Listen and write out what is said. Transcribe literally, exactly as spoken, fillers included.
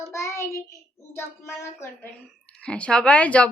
সবাই জপমালা করবেন। হ্যাঁ, সবাই জপ।